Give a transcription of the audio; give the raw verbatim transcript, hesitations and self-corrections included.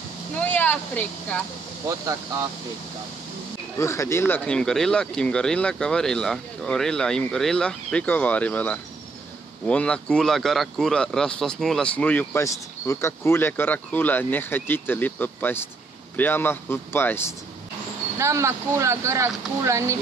Ну и Африка. Вот так Африка. Выходила к ним горилла, к ним горилла говорила, горилла им горилла приговаривала. Вон акула, каракула, распахнула свою пасть. Вы какуля, каракула, не хотите ли попасть прямо в пасть? Нам акула, каракула не.